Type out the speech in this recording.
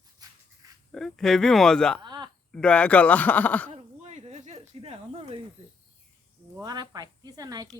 Heavy মজা ডয়া কলা। ওরা পাইতেছে নাকি?